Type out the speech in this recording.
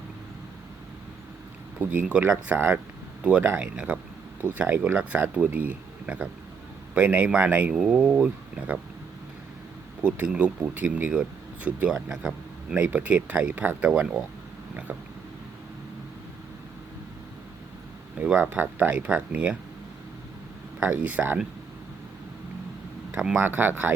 ผู้หญิงก็รักษาตัวได้นะครับ ผู้ชายก็รักษาตัวดีนะครับ ไปไหนมาไหนโอ้ยนะครับ พูดถึงหลวงปู่ทิมนี่ก็สุดยอดนะครับ ในประเทศไทยภาคตะวันออกนะครับ ไม่ว่าภาคใต้ภาคเหนือ ภาคอีสาน ทำมาค้าขาย